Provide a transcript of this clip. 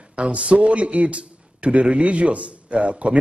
And sold it to the religious community.